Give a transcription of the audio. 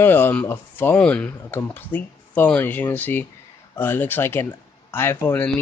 A phone, a complete phone, as you can see, looks like an iPhone to me.